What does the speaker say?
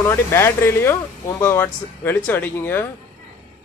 வாட்டி பேட்டரியிலையும் 9 வாட்ஸ் வெளிச்சம் அடிக்குங்க.